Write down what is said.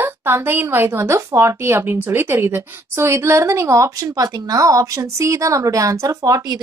தந்தையின் வயது வந்து 40 அப்படின்னு சொல்லி தெரியுது. ஸோ இதுல இருந்து நீங்க ஆப்ஷன் பாத்தீங்கன்னா ஆப்ஷன் சி தான் நம்மளுடைய ஆன்சர். 40.